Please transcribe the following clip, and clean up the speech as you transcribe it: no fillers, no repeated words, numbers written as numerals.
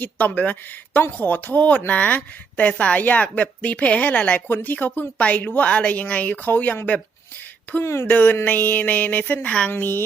กิดต่อมแบบว่าต้องขอโทษนะ แต่สาอยากแบบตีแผ่ให้หลาย ๆ คนที่เขาเพิ่งไปหรือว่าอะไรยังไงเขายังแบบ เพิ่งเดินในเส้นทางนี้